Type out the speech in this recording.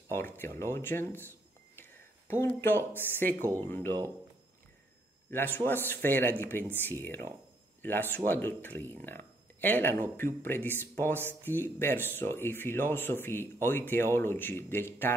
or theologians? Punto secondo. La sua sfera di pensiero, la sua dottrina, erano più predisposti verso i filosofi o i teologi del